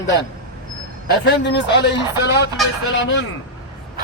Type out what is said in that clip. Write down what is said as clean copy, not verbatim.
Efendimiz Aleyhisselatü Vesselam'ın.